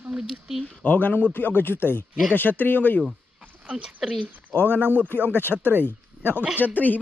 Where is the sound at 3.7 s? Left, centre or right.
Centre.